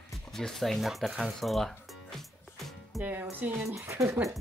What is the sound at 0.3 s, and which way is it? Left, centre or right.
Speech, centre.